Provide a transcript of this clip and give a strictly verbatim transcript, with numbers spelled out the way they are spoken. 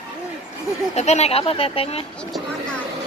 Teteh naik apa tetehnya? Ini motor.